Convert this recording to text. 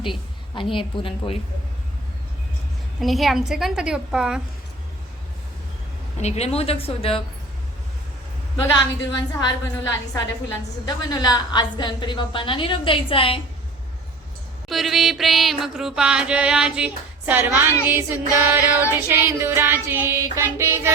आणि हे पुरणपोळी. आणि हे आमचे गणपती बाप्पा. आणि इकडे मोदक सोदक. बघा, आम्ही दुर्वांचा हार बनवला आणि साध्या फुलांचा सुद्धा बनवला. आज गणपती बाप्पांना निरोप द्यायचा आहे. पूर्वी प्रेम कृपा जयाची, सर्वांगी सुंदर ओटी शेंदुराची, कंठी.